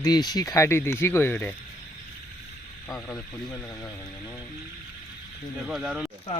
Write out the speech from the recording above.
দেশি খাঁটি দেশি কই ওটা। কাঁকড়াতে ফলি। দেখো।